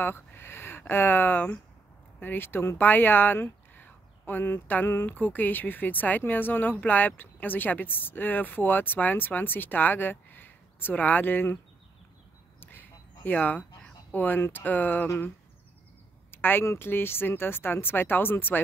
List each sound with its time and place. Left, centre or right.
0.0 s speech: left
12.5 s quack: left
13.2 s speech: left
16.3 s a sound: left
16.6 s speech: left